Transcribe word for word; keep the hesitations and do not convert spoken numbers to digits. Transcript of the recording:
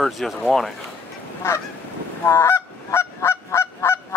Birds just want it.